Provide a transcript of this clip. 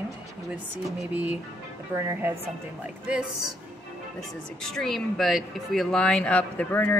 You would see maybe the burner head something like this. This is extreme, but if we align up the burner